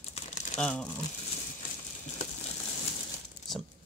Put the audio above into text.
Some